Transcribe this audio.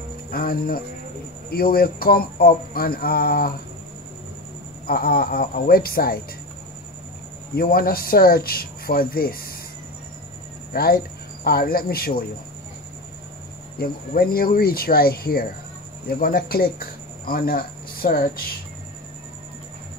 And you will come up on a website. You want to search for this, right? Let me show you. When you reach right here, you're gonna click on a search.